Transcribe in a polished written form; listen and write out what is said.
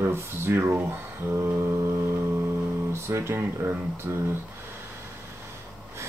F0 setting and.